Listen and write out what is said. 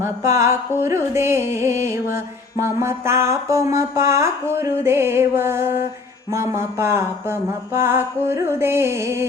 पाकुरु देव, मम तापमपाकुरु देव, मम पापमपाकुरु देव.